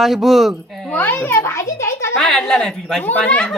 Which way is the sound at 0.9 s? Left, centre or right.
Left.